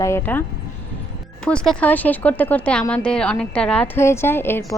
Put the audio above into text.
এটা। ফুচকা খাওয়া শেষ করতে করতে আমাদের অনেকটা রাত হয়ে যায়। এরপর।